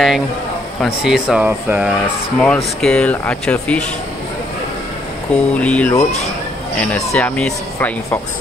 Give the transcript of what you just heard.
Tank consists of a small scale archerfish, Kuhli loach, and a Siamese flying fox.